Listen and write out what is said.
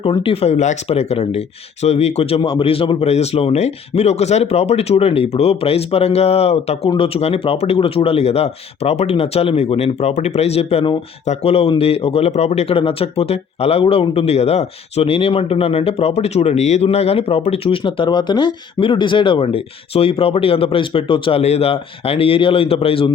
25 lakhs per acre అండి. So ఇవి కొంచెం రీజనబుల్ ప్రైజెస్లో ఉన్నాయి. మీరు ఒక్కసారి ప్రాపర్టీ చూడండి. ఇప్పుడు ప్రైస్ పరంగా తక్కువ ఉండొచ్చు, కానీ ప్రాపర్టీ కూడా చూడాలి కదా. ప్రాపర్టీ నచ్చాలి మీకు. నేను ప్రాపర్టీ ప్రైస్ చెప్పాను, తక్కువలో ఉంది. ఒకవేళ ప్రాపర్టీ ఎక్కడ నచ్చకపోతే అలా కూడా ఉంటుంది కదా. సో నేనేమంటున్నానంటే ప్రాపర్టీ చూడండి, ఏది ఉన్నా కానీ ప్రాపర్టీ చూసిన తర్వాతనే మీరు డిసైడ్ అవ్వండి. సో ఈ ప్రాపర్టీ అంత ప్రైస్ పెట్టొచ్చా లేదా, అండ్ ఏరియాలో ఇంత ప్రైస్.